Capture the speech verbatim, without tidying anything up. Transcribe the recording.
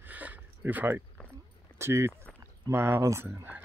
We've hiked two miles and